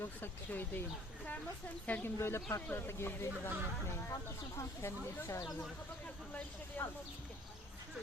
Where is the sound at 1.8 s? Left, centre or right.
Centre.